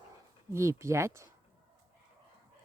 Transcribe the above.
Їй 5.